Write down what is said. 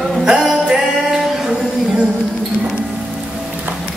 Até amanhã.